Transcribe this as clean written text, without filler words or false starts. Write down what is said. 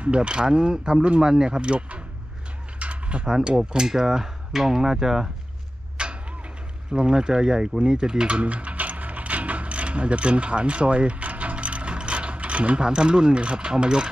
แบบผานทำรุ่นมันเนี่ยครับยก ถ้าผานโอบคงจะร่องน่าจะใหญ่กว่านี้จะดีกว่านี้ น่าจะเป็นผานซอย เหมือนผานทำรุ่นนี่ครับเอามายก